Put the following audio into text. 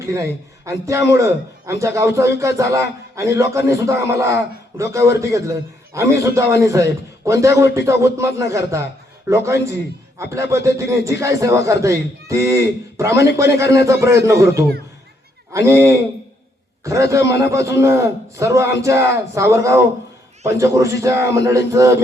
नाही आणि त्यामुळं आमच्या गावचा विकास झाला आणि लोकांनी सुद्धा आम्हाला डोक्यावरती घेतलं. आम्ही सुद्धा वाणी साहेब कोणत्या गोष्टीचा उत्मात न करता लोकांची आपल्या पद्धतीने जी काय सेवा करता येईल ती प्रामाणिकपणे करण्याचा प्रयत्न करतो. आणि खरंच मनापासून सर्व आमच्या सावरगाव पंचक्रोशीच्या मंडळींचं.